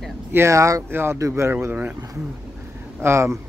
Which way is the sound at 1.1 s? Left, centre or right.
Right.